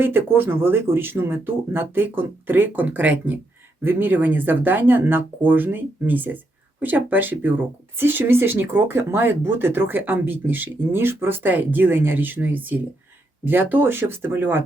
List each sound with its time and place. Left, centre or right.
0.0 s speech: centre